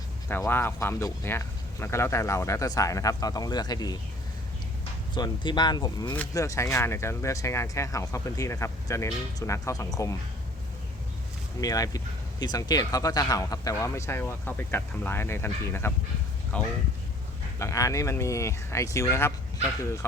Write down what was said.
แต่ว่าความดุเนี้ยมันก็แล้วแต่เราแล้วแต่สายนะครับ เราต้องเลือกให้ดี ส่วนที่บ้านผมเลือกใช้งานเนี่ยจะเลือกใช้งานแค่เห่าเข้าพื้นที่นะครับ จะเน้นสุนัขเข้าสังคม มีอะไรผิดสังเกตเขาก็จะเห่าครับ แต่ว่าไม่ใช่ว่าเข้าไปกัดทำร้ายในทันทีนะครับเขา หลังอานนี่มันมี IQ นะครับ ก็คือเขา